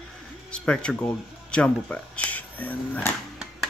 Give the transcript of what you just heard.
Spectra Gold Jumbo Patch. And